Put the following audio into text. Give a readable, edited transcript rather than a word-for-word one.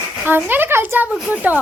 അങ്ങനെ കളിച്ചാ വിൽക്കൂട്ടോ.